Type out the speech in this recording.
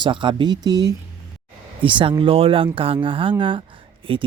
Sa Cavite, isang lolang kahanga-hanga,